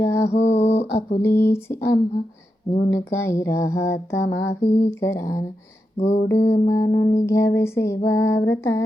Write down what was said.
हो आपुलीची आम्हा, न्यून काही राहता माफी करान. गोड मानून घ्यावे सेवा व्रता.